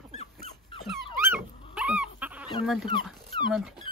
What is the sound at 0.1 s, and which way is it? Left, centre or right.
Dog, centre.